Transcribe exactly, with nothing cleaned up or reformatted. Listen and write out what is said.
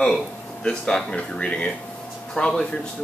Oh, this document, if you're reading it, it's probably if you're just